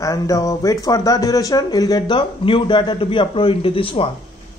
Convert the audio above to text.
And wait for that duration, you'll get the new data to be uploaded into this one.